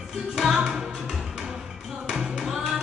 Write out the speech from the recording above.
To drop.